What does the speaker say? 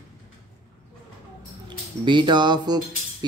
Beta of